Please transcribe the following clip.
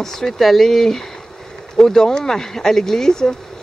Ensuite, aller au dôme, à l'église.